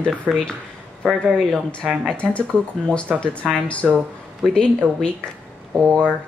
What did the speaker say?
The fridge for a very long time. I tend to cook most of the time, so within a week or